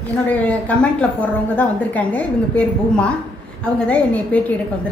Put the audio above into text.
என்னுடைய கமெண்ட்டில் போடுறவங்க தான் வந்திருக்காங்க. இவங்க பேர் பூமா. அவங்க தான் என்னை பேட்டி எடுக்க வந்திருக்காங்க.